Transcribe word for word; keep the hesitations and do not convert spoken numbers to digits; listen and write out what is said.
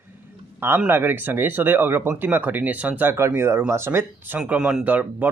आम नागरिकसँगै सधैँ अग्रपंक्तिमा खटिने सञ्चारकर्मीहरूमा समेत संक्रमण दर।